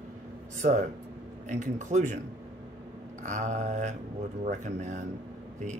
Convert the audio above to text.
So, in conclusion, I would recommend the